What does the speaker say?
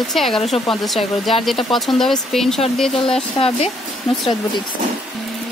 হচ্ছে 1150 টাকা করে। যার যেটা পছন্দ হবে স্ক্রিনশট দিয়ে চলে আসতে হবে নুসরাত বুটিক্স।